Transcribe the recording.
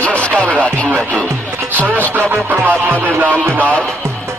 جس کل راکھی اگے۔ سو اس پربھو پرماتما دے نام دے نال۔